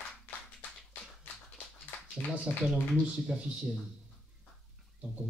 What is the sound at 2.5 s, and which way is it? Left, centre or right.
Speech, left.